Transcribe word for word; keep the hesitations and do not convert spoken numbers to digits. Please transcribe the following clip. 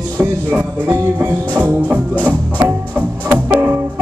Special, I believe it's supposed to fly.